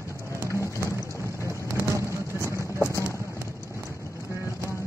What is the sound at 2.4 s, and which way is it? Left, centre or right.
Music, left.